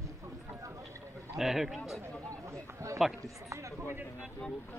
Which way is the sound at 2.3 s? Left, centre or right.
Right.